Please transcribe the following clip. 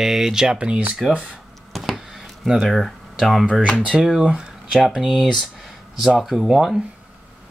A Japanese Gouf, another Dom version 2, Japanese Zaku 1.